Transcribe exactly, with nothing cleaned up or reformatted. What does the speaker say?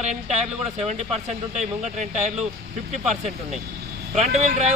రెండు టైర్లు కూడా సెవెంటీ పర్సెంట్ ఉంటాయి. ముంగట రెండు టైర్లు ఫిఫ్టీ పర్సెంట్ ఉన్నాయి. Front wheel drive.